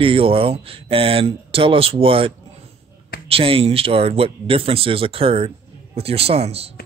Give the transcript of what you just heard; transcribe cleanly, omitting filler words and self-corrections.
Oil and tell us what changed or what differences occurred with your sons.